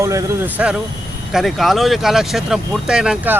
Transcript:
ఎదురు చూశారు. కానీ కాళోజీ కళాక్షేత్రం పూర్తయినాక.